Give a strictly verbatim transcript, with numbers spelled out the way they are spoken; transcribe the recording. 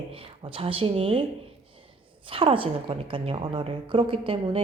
어, 자신이 사라지는 거니까요, 언어를. 그렇기 때문에.